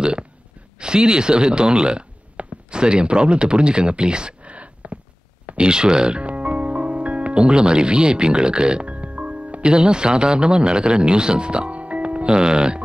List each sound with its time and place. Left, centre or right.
0.0 s burping: right
0.7 s speech: right
2.3 s a sound: right
5.6 s music: right
9.6 s speech: right
12.4 s speech: right